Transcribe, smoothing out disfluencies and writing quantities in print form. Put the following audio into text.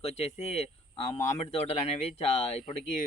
వచ్చేసి మామిడి తోటలు అనేవి ఇప్పటికీ.